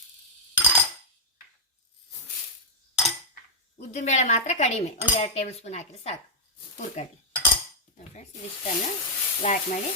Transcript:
ಉದ್ದಿನಬೇಳೆ ಮಾತ್ರ ಕಡಿಮೆ, ಒಂದು 2 ಟೇಬಲ್ ಸ್ಪೂನ್ ಹಾಕಿದ್ರೆ ಸಾಕು ಹುರ್ಕಡ್ಲೆ. ಫ್ರೆಂಡ್ಸ್, ಇದಿಷ್ಟನ್ನು ಲಾಕ್ ಮಾಡಿ.